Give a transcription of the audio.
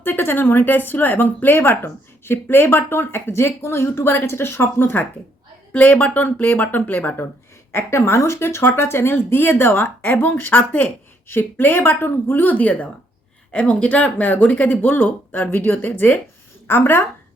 প্রত্যেকটা channel monetize ছিল এবং প্লে বাটন, সেই প্লে বাটন একটা যে কোনো ইউটিউবারের কাছে একটা স্বপ্ন থাকে, play button, play button, play button. একটা মানুষকে 6টা চ্যানেল দিয়ে দেওয়া এবং সাথে সেই প্লে বাটনগুলিও দিয়ে দেওয়া। এবং যেটা গরিকাদি বললো তার ভিডিওতে যে আমরা